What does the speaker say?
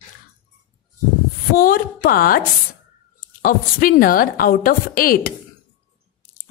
4 parts of spinner out of 8.